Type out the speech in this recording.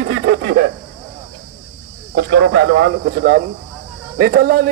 जीत होती है। कुछ करो पहलवान, कुछ नाम नहीं चलना।